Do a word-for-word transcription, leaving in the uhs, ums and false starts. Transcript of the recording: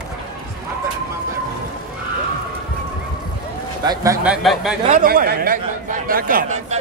Back, back, back, back, back, back, Get out of the way, man. back, back, back, back, Back up.